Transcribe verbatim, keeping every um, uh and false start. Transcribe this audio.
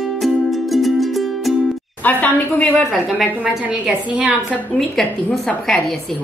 अस्सलाम वालेकुम viewers, welcome back to my channel. कैसे हैं आप सब? उम्मीद करती हूँ सब खैरियत से।